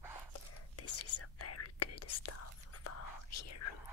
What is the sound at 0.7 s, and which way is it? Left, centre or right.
Whispering, left.